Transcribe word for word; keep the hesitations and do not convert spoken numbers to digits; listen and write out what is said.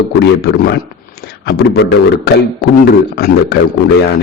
கூடிய பெருமான். அப்படிப்பட்ட ஒரு கல் குன்று அந்த க உடையான.